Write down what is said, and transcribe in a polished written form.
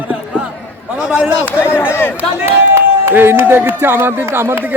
এই ইনি দেখছে আমার দিকে।